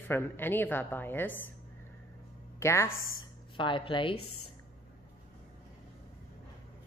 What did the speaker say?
From any of our buyers. Gas fireplace.